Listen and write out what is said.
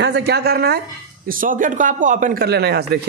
यहाँ से क्या करना है, इस सॉकेट को आपको ओपन कर लेना है। यहाँ से देखिए।